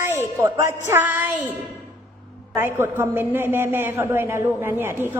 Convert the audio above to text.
กดว่าใช่ ไลค์กดคอมเมนต์ให้แม่แม่ๆเขาด้วยนะลูกนะเนี่ยที่เขา